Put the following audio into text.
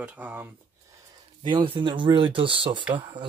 The only thing that really does suffer,